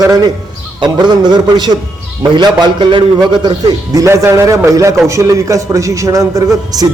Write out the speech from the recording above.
पुढाकाराने अंबरनाथ नगर परिषद महिला बालकल्याण विभागातर्फे दिल्या जाणाऱ्या महिला कौशल्य विकास प्रशिक्षणांतर्गत.